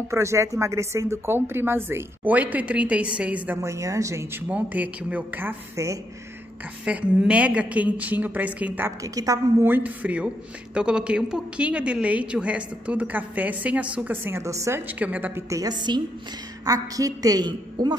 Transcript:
Projeto Emagrecendo com Primazei. 8h36 da manhã, gente, montei aqui o meu café. Café mega quentinho para esquentar, porque aqui tava muito frio. Então, eu coloquei um pouquinho de leite, o resto tudo café, sem açúcar, sem adoçante, que eu me adaptei assim. Aqui tem uma